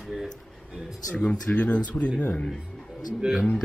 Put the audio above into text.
지금 들리는 소리는 연대.